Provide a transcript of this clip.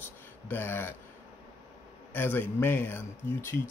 That as a man, you teach